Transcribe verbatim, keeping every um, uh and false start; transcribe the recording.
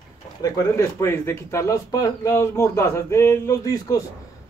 Recuerden, después de quitar las, las mordazas de los discos,